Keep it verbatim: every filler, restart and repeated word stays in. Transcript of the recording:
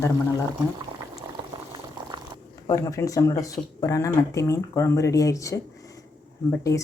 ரொம்ப நல்லாயிருக்கும். பாருங்கள் ஃப்ரெண்ட்ஸ், நம்மளோட சூப்பரான மத்தி மீன் குழம்பு ரெடி ஆயிடுச்சு. ரொம்ப டேஸ்ட்.